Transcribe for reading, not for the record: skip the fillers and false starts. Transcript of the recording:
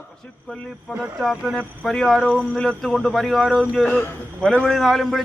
പശുക്കൊല്ലി പതച്ചാത്തനെ പരിഹാരവും നിലത്തുകൊണ്ട് പരിഹാരവും ചെയ്ത് കൊലവിളി നാലും വിളി.